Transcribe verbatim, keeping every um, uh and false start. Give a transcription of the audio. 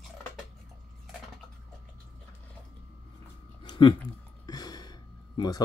뭐.